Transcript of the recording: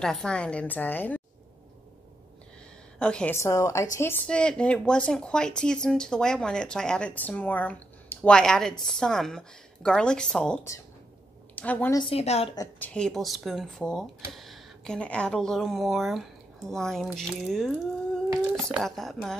I find inside. Okay, so I tasted it and it wasn't quite seasoned to the way I wanted it, so I added some more. Well, I added some garlic salt. I want to say about a tablespoonful. I'm going to add a little more lime juice, about that much.